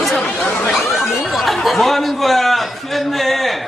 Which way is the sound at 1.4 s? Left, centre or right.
Centre.